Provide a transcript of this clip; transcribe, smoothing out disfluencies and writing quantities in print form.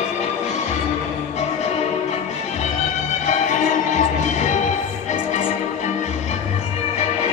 (no speech)